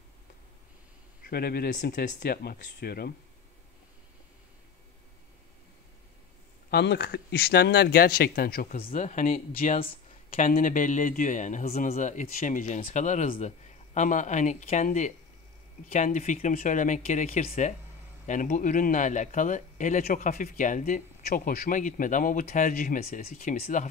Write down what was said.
Şöyle bir resim testi yapmak istiyorum. Anlık işlemler gerçekten çok hızlı. Hani cihaz kendini belli ediyor yani, hızınıza yetişemeyeceğiniz kadar hızlı. Ama hani kendi fikrimi söylemek gerekirse yani bu ürünle alakalı ele çok hafif geldi. Çok hoşuma gitmedi ama bu tercih meselesi. Kimisi de hafif.